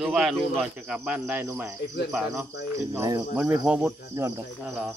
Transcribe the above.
รู้ว่าลุงหน่อยจะกลับบ้านได้รู้ไหมหรือเปล่าเนาะ มันไม่พอหมดยอดดอก อ้าวเหรอ